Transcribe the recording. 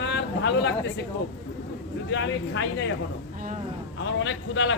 আমার ভালো লাগতেছে খুব, যদিও আমি খাই নাই এখনো, আমার অনেক ক্ষুধা।